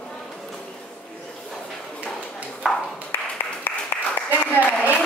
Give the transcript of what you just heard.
Thanks.